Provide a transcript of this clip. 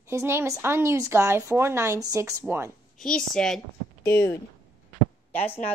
His name is Unused Guy 4961. He said, dude, that's not